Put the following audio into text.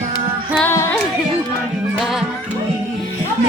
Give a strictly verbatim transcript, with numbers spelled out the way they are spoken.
Hi.